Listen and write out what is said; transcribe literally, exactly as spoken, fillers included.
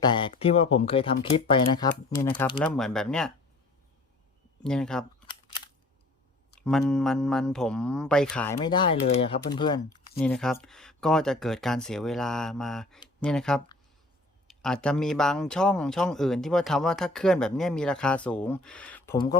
แตกที่ว่าผมเคยทำคลิปไปนะครับ นี่นะครับ แล้วเหมือนแบบเนี้ย นี่นะครับ มันมันมันผมไปขายไม่ได้เลยครับเพื่อนๆนี่นะครับ ก็จะเกิดการเสียเวลามานี่นะครับ อาจจะมีบางช่องช่องอื่นที่ว่าทำว่าถ้าเคลื่อนแบบนี้มีราคาสูง ผมก็